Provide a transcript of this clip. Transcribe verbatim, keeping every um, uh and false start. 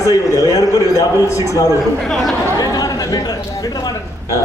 येऊ द्या, यार येऊ द्या, आपण सिक्स मारू. हा.